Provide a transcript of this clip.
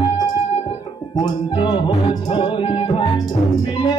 পঞ্চ ছয় ভাই মিলে।